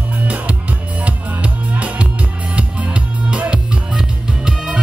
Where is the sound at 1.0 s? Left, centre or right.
Right.